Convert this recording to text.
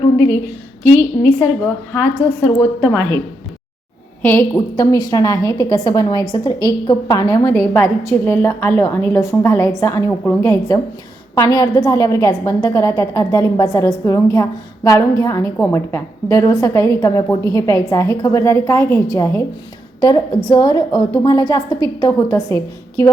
दिली की निसर्ग हाच सर्वोत्तम आहे. हे एक उत्तम मिश्रण आहे. ते कसं बनवायचं तर 1 कप पाण्यामध्ये बारीक चिरलेलं आलं आणि लसूण घालायचं आणि उकळून घ्यायचं. पाणी अर्ध झाल्यावर गॅस बंद करा. त्यात अर्ध्या लिंबाचा रस पिळून घ्या, गाळून घ्या आणि कोमट प्या. दररोज सकाळी रिकाम्या पोटी हे प्यायचं आहे. खबरदारी काय घ्यायची आहे तर जर तुम्हाला जास्त पित्त होत असेल किंवा